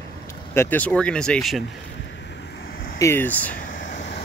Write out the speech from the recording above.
That this organization is